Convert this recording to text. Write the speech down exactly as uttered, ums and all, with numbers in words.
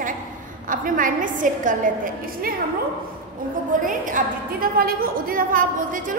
अपने माइंड में सेट कर लेते हैं। इसलिए हम लोग उनको बोले कि आप जितनी दफ़ा लिखो उतनी दफ़ा आप बोलते चलो।